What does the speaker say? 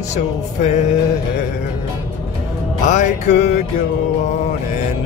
So fair. I could go on and